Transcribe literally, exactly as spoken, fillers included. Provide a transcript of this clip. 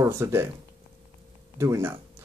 Hours a day doing that.